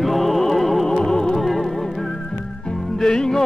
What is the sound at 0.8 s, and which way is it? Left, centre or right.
Music, left.